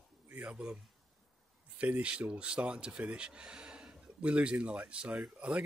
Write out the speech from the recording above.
You know, when I'm finished or starting to finish, we're losing light. So I don't